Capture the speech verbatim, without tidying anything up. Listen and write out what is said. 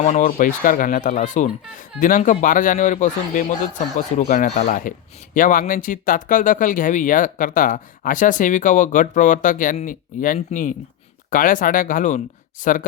कामांवर बहिष्कार घालण्यात आला असून दिनांक बारा जानेवारीपासून बेमुदत संप सुरू करण्यात आला आहे. या मागण्यांची तात्काळ दखल घ्यावी याकरता आशा सेविका व गट प्रवर्तक यांनी यांनी काळ्या साड्या घालून सरकार.